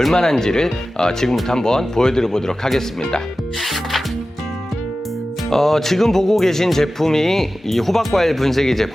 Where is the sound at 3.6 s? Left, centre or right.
Centre.